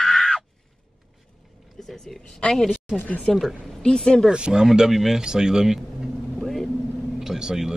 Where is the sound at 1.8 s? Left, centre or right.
Centre.